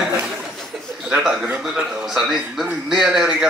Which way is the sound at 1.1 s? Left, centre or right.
Centre.